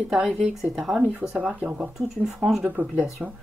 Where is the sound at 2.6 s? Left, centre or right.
Right.